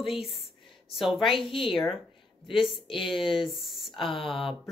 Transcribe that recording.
These. So right here, this is